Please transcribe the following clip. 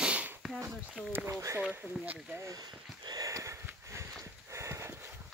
Calves are still a little sore from the other day.